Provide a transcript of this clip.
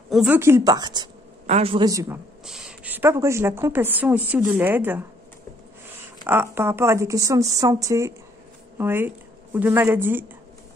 On veut qu'il parte. Hein, je vous résume. Je ne sais pas pourquoi j'ai la compassion ici ou de l'aide. Ah, par rapport à des questions de santé, oui, ou de maladie.